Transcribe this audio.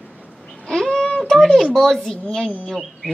Toli mboozi nnyo nnyo.